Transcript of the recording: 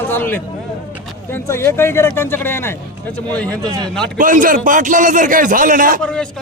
चालले, त्यांचा एकही गिऱ्हाईक त्यांच्याकडे येणार नाही, त्याच्यामुळे ह्यांचं जे नाटक. पण जर पाटलाला जर काही झालं ना. प्रवेश.